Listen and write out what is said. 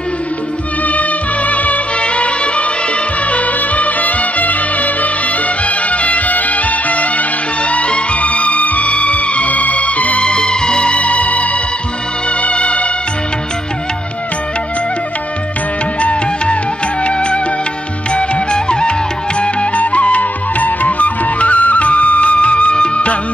(no speech)